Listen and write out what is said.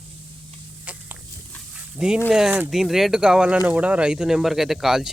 దీని రేటు కావాలన్నా కూడా రైతు నెంబర్కి అయితే కాల్.